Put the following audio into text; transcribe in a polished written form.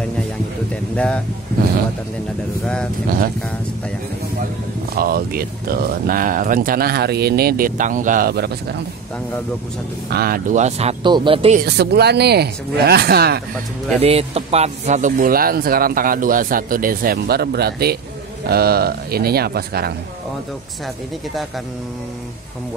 Yang itu tenda, pembuatan tenda darurat, MCK, serta yang lainnya. Oh gitu. Nah, rencana hari ini di tanggal berapa sekarang? Tanggal 21. Ah, 21 berarti sebulan nih. Sebulan, tepat sebulan. Jadi tepat satu bulan, sekarang tanggal 21 Desember berarti ininya apa sekarang? Oh, untuk saat ini kita akan membuat